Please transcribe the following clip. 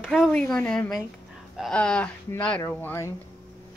Probably gonna make another one.